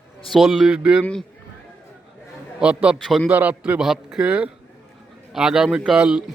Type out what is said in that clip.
40 দিন অর্থাৎ সন্ধ্যা রাত্রে ভাত খেয়ে আগামীকাল।